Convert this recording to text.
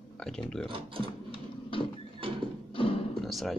Арендуем. Насрать.